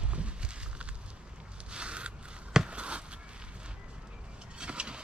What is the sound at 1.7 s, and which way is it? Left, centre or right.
Scissors, right.